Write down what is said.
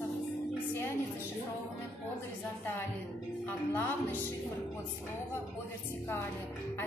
Все они зашифрованы по горизонтали, а главный шифр код слова по вертикали.